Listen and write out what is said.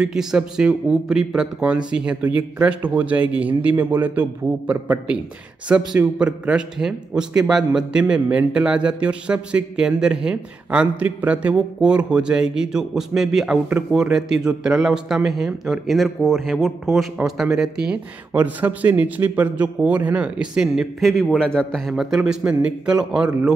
की सबसे ऊपरी परत कौन सी है? तो ये क्रस्ट हो जाएगी, हिंदी में बोले तो भूपर्पटी। सबसे ऊपर क्रस्ट है, उसके बाद मध्य में मेंटल आ जाती है और सबसे केंद्र है आंतरिक परत है वो कोर हो जाएगी, जो उसमें भी आउटर कोर रहती है जो तरल अवस्था में है और इनर कोर है वो ठोस अवस्था में रहती है। और सबसे निचली परत जो कोर है ना, इसे निफे भी बोला जाता है, मतलब इसमें निकल और लोह।